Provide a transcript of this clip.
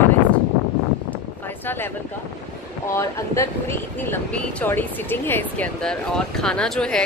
5 star level का, और अंदर पूरी इतनी लंबी चौड़ी सिटिंग है इसके अंदर, और खाना जो है।